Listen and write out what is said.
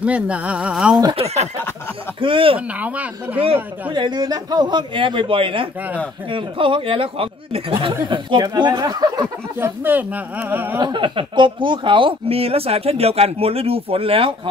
แม่หนาว คือ มันหนาวมากมันหนาว คือ มากอาจารย์ ผู้ใหญ่ลือนะเข้าห้องแอร์บ่อยๆนะ ใช่ เข้าห้องแอร์แล้วของขึ้นกบภู เจ็ดแม่หนาว กบภูเขามีลักษณะเช่นเดียวกันหมดฤดูฝนแล้ว